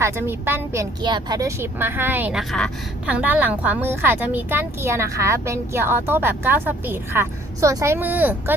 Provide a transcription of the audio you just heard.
จะมีแป้นเปลี่ยนเกียร์ paddle shift มาให้นะคะ ทางด้านหลังขวามือค่ะ จะมีก้านเกียร์นะคะ เป็นเกียร์ออโต้แบบ 9 สปีดค่ะ ส่วนซ้ายมือก็